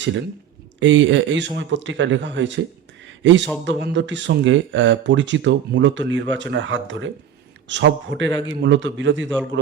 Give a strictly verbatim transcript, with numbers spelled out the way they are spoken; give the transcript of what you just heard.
ছিলেন। এই এই সময় পত্রিকায় লেখা হয়েছে, এই শব্দবন্ধটির সঙ্গে পরিচিত মূলত নির্বাচনের হাত ধরে। সব ভোটের আগেই মূলত বিরোধী দলগুলো।